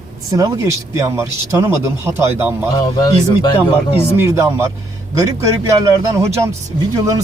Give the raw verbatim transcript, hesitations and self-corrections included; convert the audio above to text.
Sınavı geçtik diyen var. Hiç tanımadığım Hatay'dan var. Ha, ben de- ben İzmit'ten var, gördüm onu. İzmir'den var. Garip garip yerlerden hocam videolarınızı